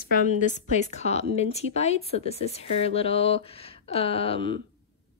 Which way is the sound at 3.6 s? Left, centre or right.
Centre.